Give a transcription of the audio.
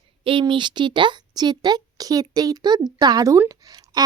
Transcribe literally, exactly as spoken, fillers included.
এই মিষ্টিটা, যেটা খেতেই তো দারুণ।